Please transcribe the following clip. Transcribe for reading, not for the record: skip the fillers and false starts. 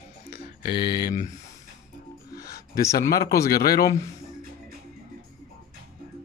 De San Marcos Guerrero.